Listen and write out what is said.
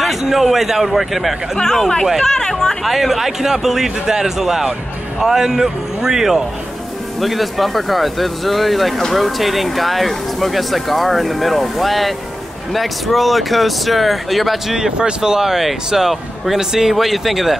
There's no way that would work in America. But no way. Oh my God, I want it. I cannot believe that that is allowed. Unreal. Look at this bumper car. There's literally like a rotating guy smoking a cigar in the middle. What? Next roller coaster. You're about to do your first Volare, so we're gonna see what you think of this.